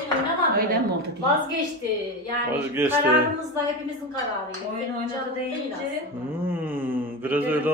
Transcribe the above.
Oynamadı. Öyle mi oldu diye. Vazgeçti. Yani Vazgeçti. Kararımız da hepimizin kararı. Oyun oynadı deyince. Biraz öyle.